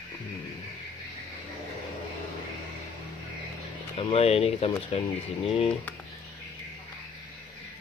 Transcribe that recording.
Pertama ya ini kita masukkan di sini.